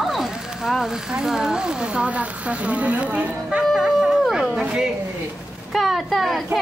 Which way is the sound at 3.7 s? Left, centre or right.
Centre.